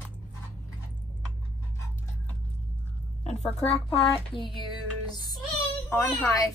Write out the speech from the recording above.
And for crock pot, you use on high.